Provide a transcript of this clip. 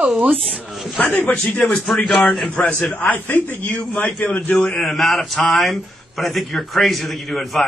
I think what she did was pretty darn impressive. I think that you might be able to do it in an amount of time, but I think you're crazy that you do it in 5.